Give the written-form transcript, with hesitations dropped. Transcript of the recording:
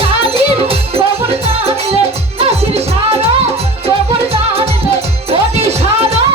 আলীর খবর জানলে, নাসির শাহর খবর জানলে, গনি শাহর।